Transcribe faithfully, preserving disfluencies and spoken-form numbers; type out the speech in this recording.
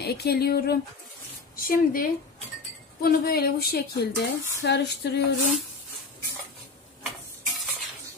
Ekeliyorum. Şimdi bunu böyle bu şekilde karıştırıyorum.